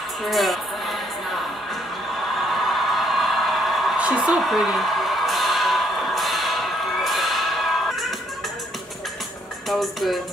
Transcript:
For real. She's so pretty. That was good.